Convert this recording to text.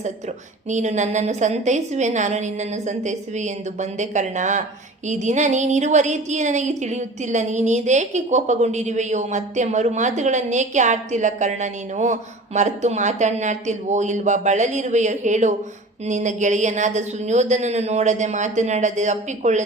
ಶತ್ರು. ನೀನು ನನ್ನನ್ನು ಸಂತೈಸುವೆ, ನಾನು ನಿನ್ನನ್ನು ಸಂತೈಸುವೆ ಎಂದು ಬಂದೆ ಕರ್ಣ. ಈ ದಿನ ನೀನಿರುವ ರೀತಿಯೇ ನನಗೆ ತಿಳಿಯುತ್ತಿಲ್ಲ. ನೀನಿದೇಕೆ ಕೋಪಗೊಂಡಿರುವೆಯೋ? ಮತ್ತೆ ಮರು ಮಾತುಗಳನ್ನೇಕೆ ಆಡ್ತಿಲ್ಲ ಕರ್ಣ? ನೀನು ಮರೆತು ಮಾತನಾಡ್ತಿಲ್ವೋ ಇಲ್ವಾ ಬಳಲಿರುವೆಯೋ ಹೇಳು. ನಿನ್ನ ಗೆಳೆಯನಾದ ಸುಯೋಧನನು ನೋಡದೆ ಮಾತನಾಡದೆ ಅಪ್ಪಿಕೊಳ್ಳದೆ.